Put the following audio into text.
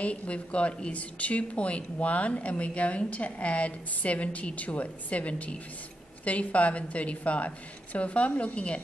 We've got is 2.1, and we're going to add 70 to it, 70, 35 and 35. So if I'm looking at